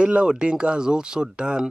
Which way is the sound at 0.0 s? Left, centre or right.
Centre.